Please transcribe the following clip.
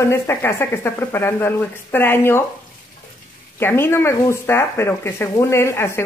En esta casa que está preparando algo extraño, que a mí no me gusta, pero que según él